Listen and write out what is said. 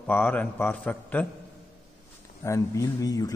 Power and power factor, and we'll be